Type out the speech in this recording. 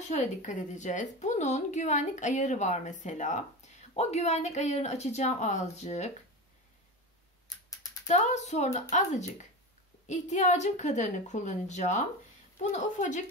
Şöyle dikkat edeceğiz. Bunun güvenlik ayarı var mesela. O güvenlik ayarını açacağım azıcık. Daha sonra azıcık ihtiyacım kadarını kullanacağım. Bunu ufacık.